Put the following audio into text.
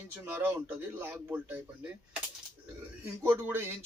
ఇంచున్నర ఉంటుంది, lock bolt type అండి. ఇంకోటి కూడా ఇంచు.